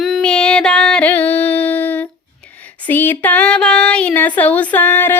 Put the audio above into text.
जिम्मेदार. सीताबाईना संसार.